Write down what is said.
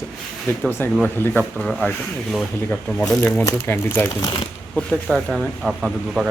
দেখতে পাচ্ছেন এগুলো হেলিকপ্টার আইটেম, এগুলো হেলিকপ্টার মডেল, এর মধ্যেও ক্যান্ডি যায় কিন্তু। প্রত্যেকটা আইটেমে আপনাদের 2 টাকা।